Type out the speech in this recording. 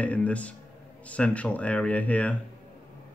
In this central area here.